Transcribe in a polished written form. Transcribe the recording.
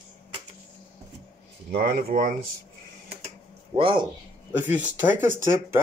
Nine of Wands. Well, if you take a step back.